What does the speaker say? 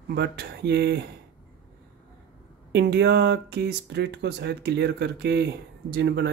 But ये India की spirit को शायद क्लियर करके जिन बनाई।